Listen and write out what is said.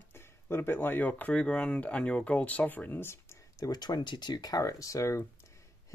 A little bit like your Krugerrand and your gold sovereigns, they were 22 carats. So